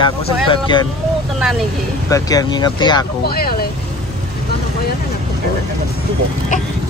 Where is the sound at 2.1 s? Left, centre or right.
Centre.